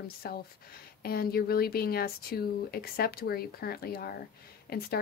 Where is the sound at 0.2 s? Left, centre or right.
Left.